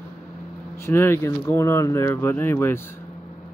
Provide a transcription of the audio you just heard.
Shenanigans going on in there, but anyways.